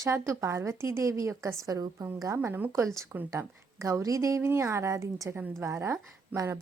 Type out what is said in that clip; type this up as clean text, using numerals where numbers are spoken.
సాక్షాత్తు పార్వతీదేవి యొక్క స్వరూపంగా మనము కొలుచుకుంటాం. గౌరీదేవిని ఆరాధించడం ద్వారా మన